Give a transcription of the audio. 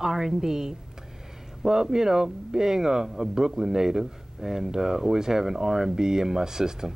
R&B? Well, you know, being a Brooklyn native and always having R&B in my system.